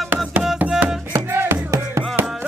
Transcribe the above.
Byose.